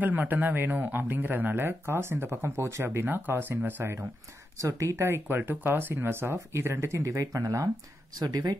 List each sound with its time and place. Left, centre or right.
0.0 s speech: right
4.6 s speech: right
7.1 s speech: right
8.2 s speech: right